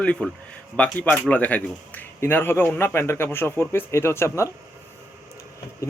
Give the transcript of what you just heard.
ফুল। বাকি পার্টগুলো দেখাই দিব। ইনার হবে ওন্না, প্যান্টের কাপড় সহ 4 পিস। এটা হচ্ছে আপনার।